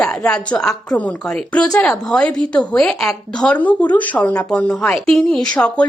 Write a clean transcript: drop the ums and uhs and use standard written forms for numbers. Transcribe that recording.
রাজ্য আক্রমণ করে। প্রজারা ভয়ভীত হয়ে এক ধর্মগুরু শরণাপন্ন হয়। তিনি সকল